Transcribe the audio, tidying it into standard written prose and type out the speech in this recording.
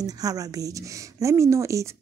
Arabic? Let me know it.